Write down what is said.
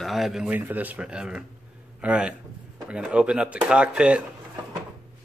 I have been waiting for this forever. All right, we're going to open up the cockpit.